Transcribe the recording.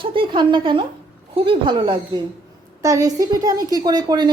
সাথেই খান না কেন খুবই ভালো লাগবে। তার রেসিপিটা আমি কী করে করে।